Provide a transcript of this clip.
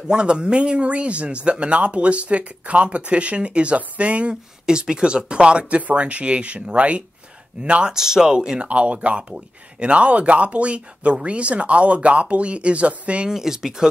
One of the main reasons that monopolistic competition is a thing is because of product differentiation, right? Not so in oligopoly. In oligopoly, the reason oligopoly is a thing is because